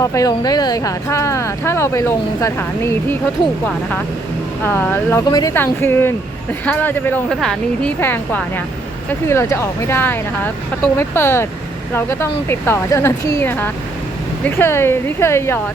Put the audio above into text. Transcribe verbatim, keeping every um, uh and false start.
ไปลงได้เลยค่ะ ถ้าถ้าเราไปลงสถานีที่เขาถูกกว่านะคะเอ่อเราก็ไม่ได้ตังค์คืน แต่ถ้าเราจะไปลงสถานีที่แพงกว่าเนี่ย ก็คือเราจะออกไม่ได้นะคะ ประตูไม่เปิด เราก็ต้องติดต่อเจ้าหน้าที่นะคะ ลิเคยลิเคยหยอด